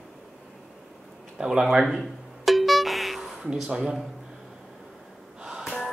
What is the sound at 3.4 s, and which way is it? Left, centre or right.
Speech, centre.